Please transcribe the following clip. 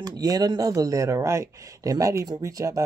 Yet another letter, right? They might even reach out by